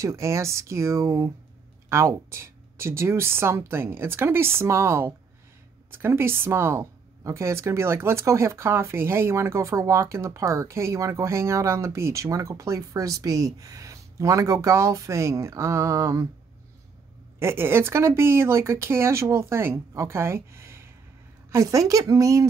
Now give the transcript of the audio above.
To ask you out to do something. It's going to be small. It's going to be small. Okay, it's going to be like, let's go have coffee. Hey, you want to go for a walk in the park? Hey, you want to go hang out on the beach? You want to go play Frisbee? You want to go golfing? It's going to be like a casual thing, okay? I think it means